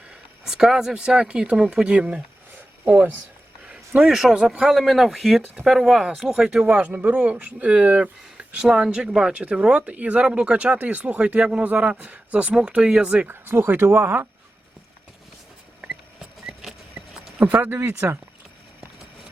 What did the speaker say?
Скази всякі і тому подібне. Ось. Ну і що, запхали ми на вхід. Тепер увага, слухайте уважно. Беру шланджик, бачите, в рот, і зараз буду качати і слухайте, як воно зараз засмоктує язик. Слухайте, увага. А тепер дивіться.